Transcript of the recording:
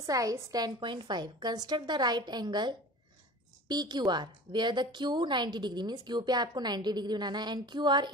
Exercise 10.5. Construct the right angle PQR where the Q 90 degree means Q पे आपको 90 degree बनाना है and QR.